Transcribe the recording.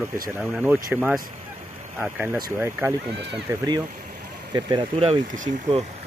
Lo que será una noche más acá en la ciudad de Cali con bastante frío. Temperatura 25.